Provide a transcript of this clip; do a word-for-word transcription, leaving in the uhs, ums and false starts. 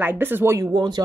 Like, this is what you want. You're